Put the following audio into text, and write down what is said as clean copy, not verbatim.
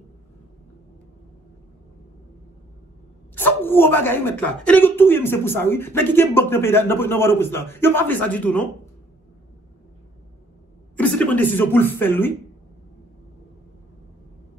C'est gros bagay mettre là. Et les tout c'est pour ça oui. Nèg qui gen banque dans pays dans Port-au-Prince là. Yo pas fait ça du tout non. Et puis c'était une décision pour le faire lui.